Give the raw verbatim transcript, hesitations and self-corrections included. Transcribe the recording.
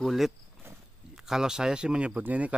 Kulit, kalau saya sih menyebutnya ini.